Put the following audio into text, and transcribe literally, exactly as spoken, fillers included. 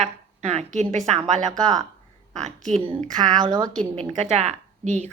อ่ากินไปสามวันแล้วก็ กลิ่นคาวหรือว่ากลิ่นเหม็นก็จะดี